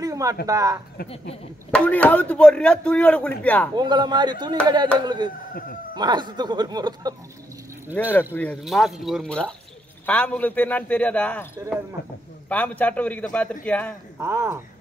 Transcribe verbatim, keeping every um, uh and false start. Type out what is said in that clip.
குளிக்க மாட்டேன்டா. துணி அவுத்து போடுறியா துணியோட குளிப்பியா? உங்களை மாதிரி துணி கிடையாது எங்களுக்கு. மாசத்துக்கு ஒரு முறை தான். நேரா துணி அது மாசத்துக்கு ஒரு முறை. பாம்பு உங்களுக்கு தெரியான்னு தெரியாதா? தெரியாதுமா. பாம்பு சட்டை உரிக்கிறத பாத்திருக்கியா? ஆ.